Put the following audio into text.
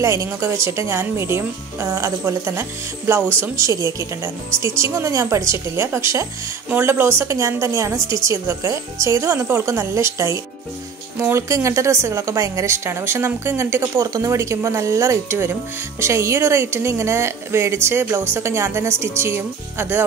ലൈനിങ്ങൊക്കെ വെച്ചിട്ട് ഞാൻ മിഡിയും അതുപോലെ തന്നെ ബ്ലൗസും ശരിയാക്കിയിട്ടുണ്ടായിരുന്നു. സ്റ്റിച്ചിങ് ഒന്നും ഞാൻ പഠിച്ചിട്ടില്ല, പക്ഷേ മോളുടെ ബ്ലൗസൊക്കെ ഞാൻ തന്നെയാണ് സ്റ്റിച്ച് ചെയ്തതൊക്കെ. ചെയ്തു വന്നപ്പോൾ അവൾക്ക് നല്ല ഇഷ്ടമായി. മോൾക്ക് ഇങ്ങനത്തെ ഡ്രസ്സുകളൊക്കെ ഭയങ്കര ഇഷ്ടമാണ്. പക്ഷെ നമുക്ക് ഇങ്ങനത്തെയൊക്കെ പുറത്തുനിന്ന് മേടിക്കുമ്പോൾ നല്ല റേറ്റ് വരും. പക്ഷേ ഈ ഒരു റേറ്റിന് ഇങ്ങനെ മേടിച്ച് ബ്ലൗസൊക്കെ ഞാൻ തന്നെ സ്റ്റിച്ച് ചെയ്യും. അത്.